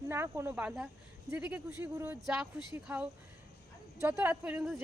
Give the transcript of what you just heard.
না কোনো বাধা, যেদিকে খুশি ঘুরো, যা খুশি খাও, যত রাত পর্যন্ত।